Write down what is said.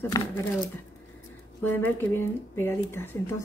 A agarrar otra. Pueden ver que vienen pegaditas. Entonces.